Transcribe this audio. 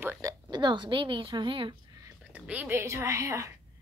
Put those BBs right here. Put the BBs right here.